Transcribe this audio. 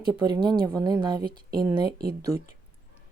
Порівняння вони навіть і не йдуть.